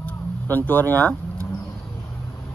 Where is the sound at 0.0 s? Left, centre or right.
Left.